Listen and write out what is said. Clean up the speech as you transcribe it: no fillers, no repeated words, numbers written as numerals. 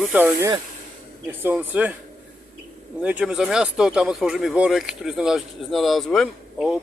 Brutalnie, niechcący. No jedziemy za miasto, tam otworzymy worek, który znalazłem. O.